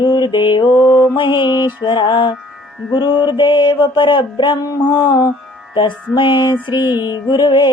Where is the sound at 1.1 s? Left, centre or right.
Left.